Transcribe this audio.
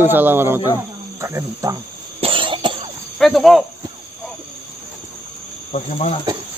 Waalaikumsalam warahmatullahi. Kalian utang. Eh, tunggu. Bagaimana?